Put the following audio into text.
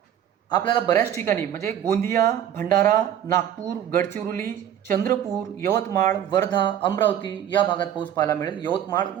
आपल्याला बऱ्याच ठिकाणी म्हणजे गोंदिया, भंडारा, नागपूर, गडचिरोली, चंद्रपूर, यवतमाळ, वर्धा, अमरावती या भागात पाऊस पाहायला मिळेल. यवतमाळ.